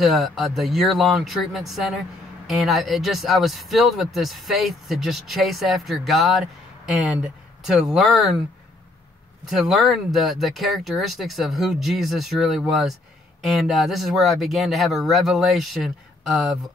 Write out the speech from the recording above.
To the year-long treatment center, and I was filled with this faith to just chase after God and to learn the characteristics of who Jesus really was. And this is where I began to have a revelation of